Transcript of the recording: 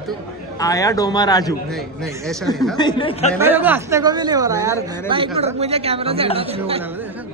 आया डोमा राजू। नहीं नहीं, ऐसा नहीं था। मेरे को हंसने को भी नहीं हो रहा यार। भाई, एक मिनट, मुझे कैमरा से हटा। वो डाला था।